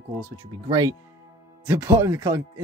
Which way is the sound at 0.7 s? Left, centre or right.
Centre.